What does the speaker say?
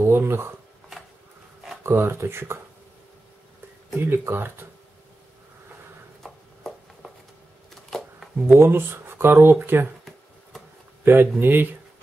Карточек или карт. Бонус в коробке 5 дней.